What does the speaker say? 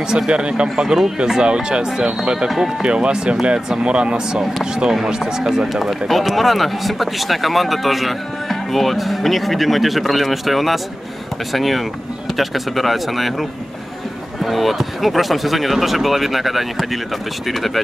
Соперником по группе за участие в Бета-кубке у вас является Мурано Софт. Что вы можете сказать об этой По поводу команде? Мурана, симпатичная команда тоже. Вот. У них, видимо, те же проблемы, что и у нас. То есть они тяжко собираются на игру. Вот. Ну, в прошлом сезоне это тоже было видно, когда они ходили там то 4, то 5.